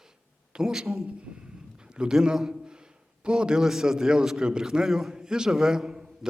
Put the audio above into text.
Тому що людина погодилася з диявольською брехнею і живе.